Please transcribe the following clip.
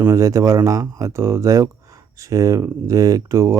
যেতে পারে না হয়তো। যাই হোক, সে যে একটু।